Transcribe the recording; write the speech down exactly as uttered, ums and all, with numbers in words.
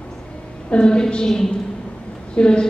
I look at Jean. She looks